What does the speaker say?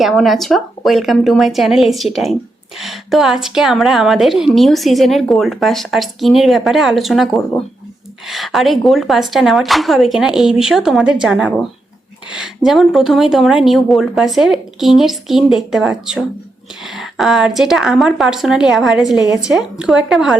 কেমন আছো? Welcome to my channel SG time. তো আজকে আমরা আমাদের নিউ সিজনের গোল্ড পাস আর স্কিনের ব্যাপারে আলোচনা করব। আর এই গোল্ড পাসটা নেওয়া ঠিক হবে কিনা এই বিষয়েও তোমাদের জানাবো। যেমন প্রথমেই তোমরা নিউ গোল্ড পাসের কিংয়ের স্কিন দেখতে পাচ্ছ, আর যেটা আমার পার্সোনালি অ্যাভারেজ লেগেছে, খুব একটা ভালো।